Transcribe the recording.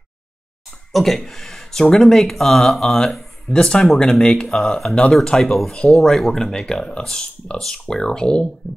Okay, so we're gonna make, this time we're gonna make another type of hole, right? We're gonna make a square hole.